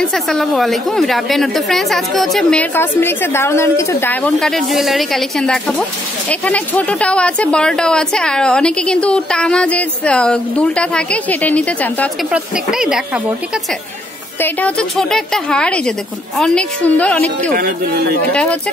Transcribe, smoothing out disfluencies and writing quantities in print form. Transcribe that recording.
আসসালামু আলাইকুম, আমি রাবেয়া নূর। তো ফ্রেন্ডস, আজকে হচ্ছে মেয়ের কসমেটিক্সের দারুণ দারুণ কিছু ডায়মন্ড কাটের জুয়েলারি কালেকশন দেখাবো। এখানে ছোটটাও আছে, বড়টাও আছে, আর অনেকে কিন্তু টানা যে দুলটা থাকে সেটাই নিতে চান, তো আজকে প্রত্যেকটাই দেখাবো, ঠিক আছে? তো এটা হচ্ছে ছোট একটা হার, এই যে দেখুন অনেক সুন্দর, অনেক কিউট। এটা হচ্ছে।